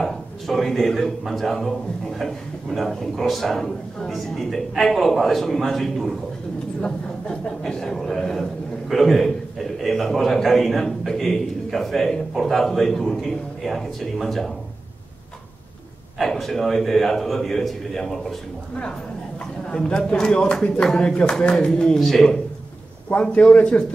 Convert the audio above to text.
Sorridete mangiando un croissant, dite: eccolo qua, adesso mi mangio il turco. Ecco, quello che è una cosa carina, perché il caffè portato dai turchi e anche ce li mangiamo. Ecco, se non avete altro da dire, ci vediamo al prossimo anno. È andato lì ospite a bere il caffè lì. Sì. Quante ore c'è stato?